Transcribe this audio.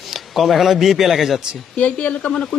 কম, এখন আমি বিএপি এলাকায় যাচ্ছি। ভিআইপি এলাকা মানে কোন?